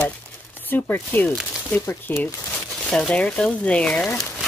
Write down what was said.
But super cute, super cute. So there it goes there.